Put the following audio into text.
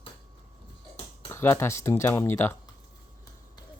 그가 다시 등장합니다.